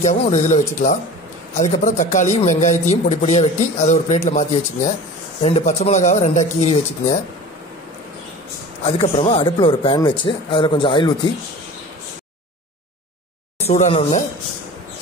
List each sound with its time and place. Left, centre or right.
0.0 s speech: left
8.8 s speech: left
13.7 s speech: left